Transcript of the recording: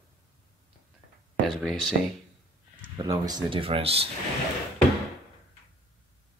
As we see, below is the difference.